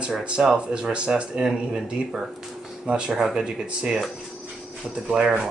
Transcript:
Itself is recessed in even deeper. I'm not sure how good you could see it with the glare and